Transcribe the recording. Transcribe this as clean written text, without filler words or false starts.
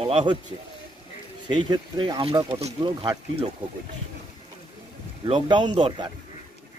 বলা হচ্ছে, সেই ক্ষেত্রে আমরা কতকগুলো ঘাটতি লক্ষ্য করছি। লকডাউন দরকার।